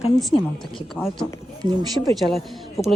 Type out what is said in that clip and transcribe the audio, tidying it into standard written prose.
Nic nie mam takiego, ale to nie musi być, ale w ogóle.